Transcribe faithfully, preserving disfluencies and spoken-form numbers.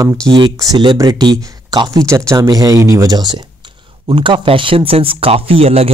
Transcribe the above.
की एक सेलिब्रिटी काफ़ी चर्चा में है इन्हीं वजह से। उनका फैशन सेंस काफ़ी अलग है।